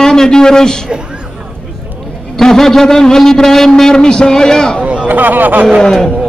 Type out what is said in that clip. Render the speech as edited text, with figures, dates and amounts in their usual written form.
Devam ediyoruz. Kafaca'dan Halil İbrahim Mermi sahaya. Evet.